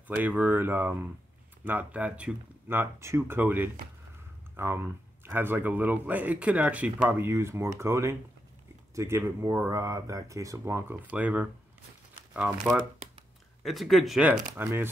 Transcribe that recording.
Flavored, not too coated. Has like a little, it could actually probably use more coating to give it more that Queso Blanco flavor. But it's a good chip. I mean, it's